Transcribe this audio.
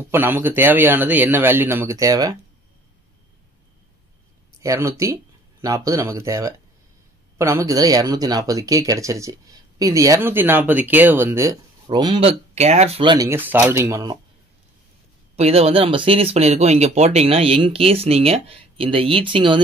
இப்போ நமக்கு தேவையானது என்ன வேல்யூ நமக்கு தேவை? 240 நமக்கு தேவை. இப்போ நமக்கு இதில் 240 கே கிடச்சிருச்சு. இப்போ இந்த 240 கே வந்து ரொம்ப கேர்ஃபுல்லாக நீங்கள் சால்டிங் பண்ணணும். இப்போ இதை வந்து நம்ம சீரிஸ் பண்ணியிருக்கோம். இங்கே போட்டிங்கன்னா இன்கேஸ் நீங்கள் இந்த ஹீட்ஸிங்கை வந்து